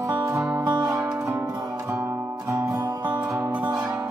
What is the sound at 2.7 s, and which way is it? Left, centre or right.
Music, right.